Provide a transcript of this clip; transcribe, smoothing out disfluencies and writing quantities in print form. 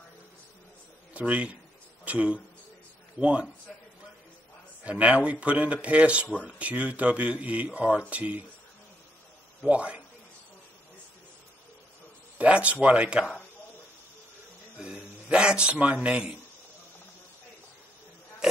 3, 2, 1. And now we put in the password, QWERTY. That's what I got. That's my name.